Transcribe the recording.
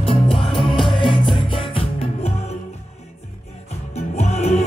One way ticket.